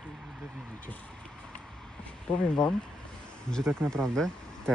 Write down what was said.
Kurde, widzicie. Powiem wam, że tak naprawdę.